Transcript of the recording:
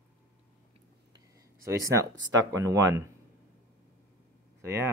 So it's not stuck on one.